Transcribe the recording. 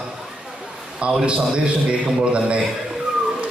ആ ഒരു സന്ദേശം കേൾക്കുമ്പോൾ തന്നെ.